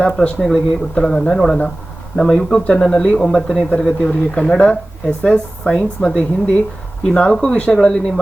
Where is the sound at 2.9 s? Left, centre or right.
Centre.